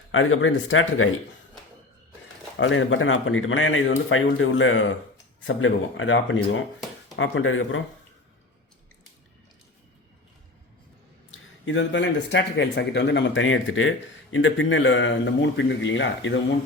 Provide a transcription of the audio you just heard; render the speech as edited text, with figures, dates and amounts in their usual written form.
அதுக்கப்புறம் இந்த starter coil, அதாவது இந்த பட்டன் ஆஃப் பண்ணிட்டோம்னா, ஏன்னா இது வந்து 5 வோல்ட்டு உள்ள சப்ளை போகும், அதை ஆஃப் பண்ணிடுவோம். ஆஃப் பண்ணிட்டதுக்கப்புறம் இது வந்து பார்த்தீங்கன்னா இந்த ஸ்டார்டர் காயில் சாக்கெட்டை வந்து நம்ம தனியாக எடுத்துகிட்டு இந்த பின்னில் இந்த 3 பின் இருக்கு இல்லைங்களா, இதை 3.